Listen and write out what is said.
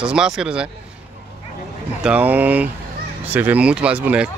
Essas máscaras, né? Então, você vê muito mais boneco.